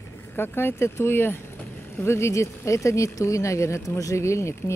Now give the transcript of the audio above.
Какая-то туя выглядит. Это не туя, наверное, это можжевельник.